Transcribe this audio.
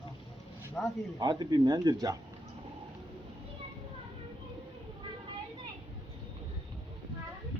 ஆத்திப்பி மேஞ்சிருச்சா?